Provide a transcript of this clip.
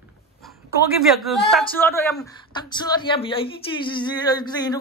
Có cái việc tắc sữa thôi em, tắc sữa thì em bị ấy cái chi gì nó.